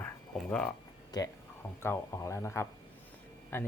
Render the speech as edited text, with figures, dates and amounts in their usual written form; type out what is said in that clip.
ผมก็แกะของเก่าออกแล้วนะครับ อัน